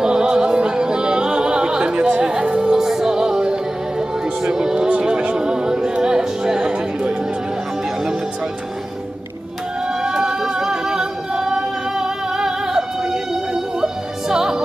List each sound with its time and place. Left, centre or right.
0.0 s music: right
4.6 s music: centre
4.8 s music: right
10.0 s music: centre
14.3 s opera: centre